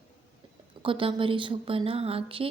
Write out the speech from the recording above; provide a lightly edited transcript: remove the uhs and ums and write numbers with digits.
ಕೊತ್ತಂಬರಿ ಸೊಪ್ಪನ್ನು ಹಾಕಿ.